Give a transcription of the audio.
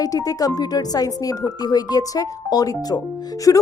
আইটিতে computer science নিয়ে ভর্তি হয়ে গিয়েছে অরিত্র। শুরু।